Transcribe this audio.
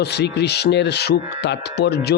শ্রীকৃষ্ণের সুখ তাৎপর্য।